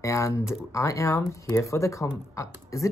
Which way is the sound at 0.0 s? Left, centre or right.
Left.